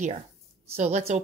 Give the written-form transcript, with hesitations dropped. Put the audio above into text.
Here. So let's open.